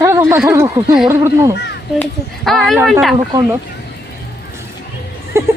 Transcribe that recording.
ಮಾತಾಡ್ಬೇಕು, ಹೊಡೆದ್ಬಿಡ್ತು ನೋಡು. ಅಲ್ಲಿ ಹೊಂಟ. ಹುಡ್ಕೊಂಡು.